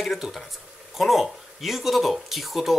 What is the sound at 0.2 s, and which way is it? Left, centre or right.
Speech, centre.